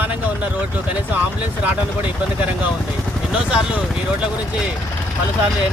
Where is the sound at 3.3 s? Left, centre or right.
Centre.